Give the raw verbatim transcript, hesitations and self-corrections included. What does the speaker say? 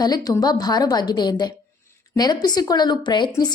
ತಲೆ ತುಂಬಾ ಭಾರವಾಗಿದೆ ಎಂದೆ. ನೆನಪಿಸಿಕೊಳ್ಳಲು ಪ್ರಯತ್ನಿಸಿ.